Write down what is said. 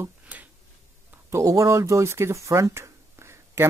तो ओवरऑल जो इसके जो फ्रंट।